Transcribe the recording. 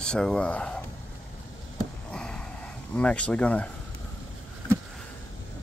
So I'm actually gonna